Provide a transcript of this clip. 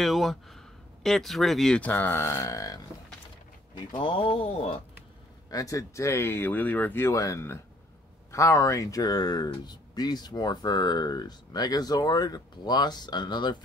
It's review time, people. And today we'll be reviewing Power Rangers Beast Morphers Megazord plus another